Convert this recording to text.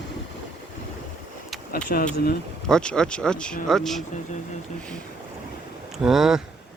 Aç ağzını. Aç aç aç aç. Aç, aç, aç, aç, aç. Ha.